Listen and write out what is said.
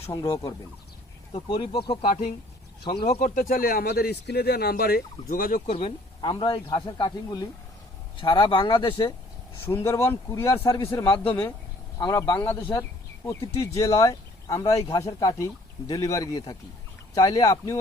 সংগ্রহ করবেন। তো পরিপক্ক কাটিং সংগ্রহ করতে চাইলে আমাদের স্ক্রিনে দেওয়া নাম্বারে যোগাযোগ করবেন। আমরা এই ঘাসের কাটিংগুলি সারা বাংলাদেশে সুন্দরবন কুরিয়ার সার্ভিসের মাধ্যমে আমরা বাংলাদেশের প্রতিটি জেলায় আমরা এই ঘাসের কাটিং ডেলিভারি দিয়ে থাকি। চাইলে আপনিও।